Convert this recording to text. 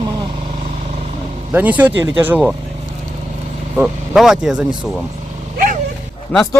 Донесете или тяжело? Давайте я занесу вам. На 100.